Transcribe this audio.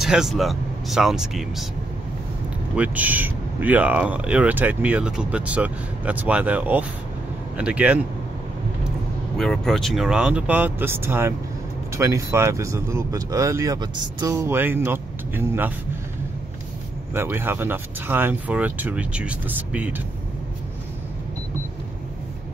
Tesla sound schemes, which, yeah, irritate me a little bit, so that's why they're off. And again, we're approaching a roundabout. This time 25 is a little bit earlier, but still way not enough that we have enough time for it to reduce the speed.